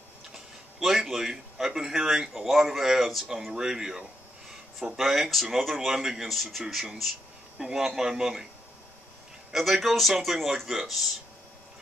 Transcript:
Lately, I've been hearing a lot of ads on the radio for banks and other lending institutions who want my money. And they go something like this.